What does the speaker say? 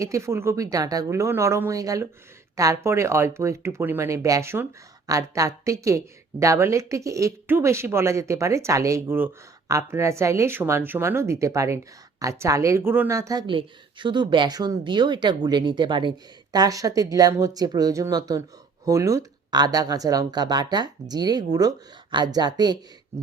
এতে ফুলকপির ডাঁটাগুলোও নরম হয়ে গেল। তারপরে অল্প একটু পরিমাণে বেসন আর তার থেকে ডাবলের থেকে একটু বেশি বলা যেতে পারে চালের গুঁড়ো। আপনারা চাইলে সমান সমানও দিতে পারেন। আর চালের গুঁড়ো না থাকলে শুধু বেসন দিয়েও এটা গুলে নিতে পারেন। তার সাথে দিলাম হচ্ছে প্রয়োজন মতন হলুদ, আদা কাঁচা লঙ্কা বাটা, জিরে গুঁড়ো, আর যাতে